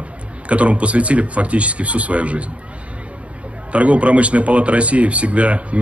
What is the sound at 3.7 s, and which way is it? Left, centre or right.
Speech, right.